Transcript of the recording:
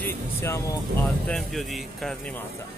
Siamo al tempio di Karni Mata.